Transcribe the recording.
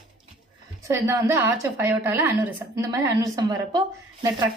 So இதுதான் வந்து arch of அயோட்டால அனுரிசம். இந்த மாதிரி அனுரிசம் வரப்போ இந்த